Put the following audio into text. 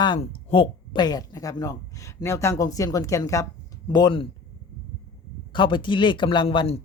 าง 68 นะครับพี่น้อง แนวทางของเซียนขอนแก่นครับ บน เข้าไปที่เลขกำลังวัน